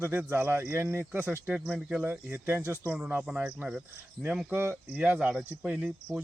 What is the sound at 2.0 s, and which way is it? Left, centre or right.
Speech, right.